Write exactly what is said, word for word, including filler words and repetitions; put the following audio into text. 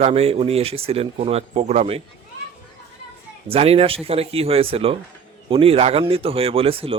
গ্রামে উনি এসেছিলেন কোনো এক প্রোগ্রামে, জানি না সেখানে কি হয়েছিল। উনি রাগান্বিত হয়ে বলেছিল।